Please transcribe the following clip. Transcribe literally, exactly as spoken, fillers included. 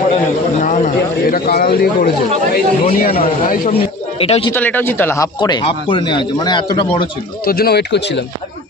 না না, এটা কাড়াল দিয়ে করেছে, ধনিয়া নয়। এইসব। এটাও চিতল, এটাও চিতল, হাফ করে। হাফ করে নেওয়া হয়েছে, মানে এতটা বড় ছিল। তোর জন্য ওয়েট করছিলাম।